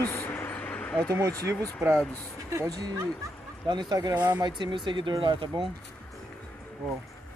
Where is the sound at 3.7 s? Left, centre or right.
Right.